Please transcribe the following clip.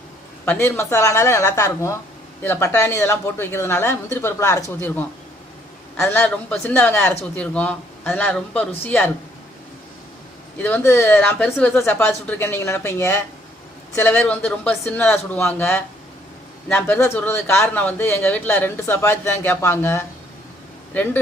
பன்னீர் மசாலானால நல்லா தான் இருக்கும். இதில் பட்டாணி இதெல்லாம் போட்டு வைக்கிறதுனால முந்திரி பருப்புலாம் அரைச்சி ஊற்றிருக்கோம். அதெல்லாம் ரொம்ப சின்ன வெங்காயம் அரைச்சி ஊற்றிருக்கோம். அதெல்லாம் ரொம்ப ருசியாக இருக்கும். இது வந்து நான் பெருசு பெருசாக சப்பாத்தி சுட்டிருக்கேன்னு நீங்கள் நினைப்பீங்க. சில பேர் வந்து ரொம்ப சின்னதாக சுடுவாங்க. நான் பெருசாக சுடுறதுக்கு காரணம் வந்து எங்கள் வீட்டில் 2 சப்பாத்தி தான் கேட்பாங்க. 2.